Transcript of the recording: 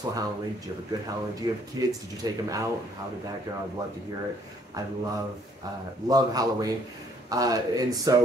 Halloween? Did you have a good Halloween? Do you have kids? Did you take them out? How did that go? I'd love to hear it. I love Halloween. And so